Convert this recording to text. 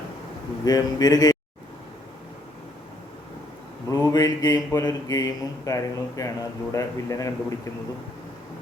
ഗംഭീര game, blue whale game പോലെ ഒരു ഗെയിമും കാര്യങ്ങളൊക്കെയാണ്. അതിലൂടെ വില്ലനെ കണ്ടുപിടിക്കുന്നതും.